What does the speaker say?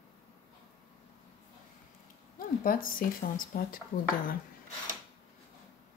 Un pats sifons, pati pudele.